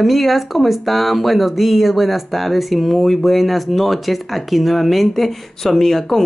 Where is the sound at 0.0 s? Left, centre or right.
Centre.